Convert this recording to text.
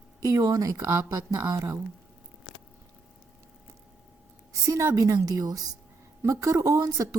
Iyon ang ikaapat na araw. Sinabi ng Diyos, magkaroon sa